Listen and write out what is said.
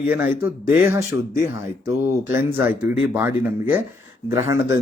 ಏನಾಯಿತು? ದೇಹ ಶುದ್ಧಿ ಆಯಿತು, ಕ್ಲೆನ್ಸ್ ಆಯಿತು ಇಡೀ ಬಾಡಿ ನಮಗೆ ಗ್ರಹಣದ.